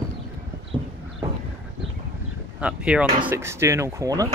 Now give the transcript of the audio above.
Up here on this external corner,